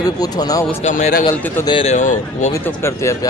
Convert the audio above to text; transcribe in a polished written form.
भी पूछो ना, उसका मेरा गलती तो दे रहे हो, वो भी तो करती है प्यार।